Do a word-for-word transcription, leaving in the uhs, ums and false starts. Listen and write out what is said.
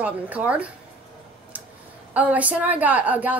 Robin card. Um, my center, I got uh, Gal.